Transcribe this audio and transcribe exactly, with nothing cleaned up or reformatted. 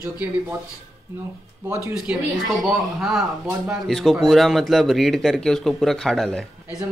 जो कि अभी बहुत नो बहुत यूज़ किया मैंने इसको, बहुत, हाँ बहुत बार इसको पूरा मतलब रीड करके उसको पूरा खा डाला है।